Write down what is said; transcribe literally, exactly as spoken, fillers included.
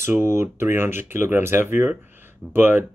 To three hundred kilograms heavier, but.